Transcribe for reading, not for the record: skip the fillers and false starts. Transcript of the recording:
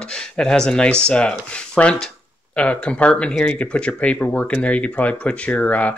It has a nice front compartment here. You could put your paperwork in there. You could probably put your